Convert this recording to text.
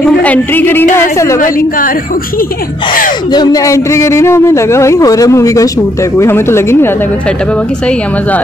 हम एंट्री करी ना, ऐसा लगा कार होगी है। जब हमने एंट्री करी ना, हमें लगा भाई हॉरर मूवी का शूट है कोई, हमें तो लग ही नहीं रहा था कोई सेटअप है। बाकी सही है, मजा आ।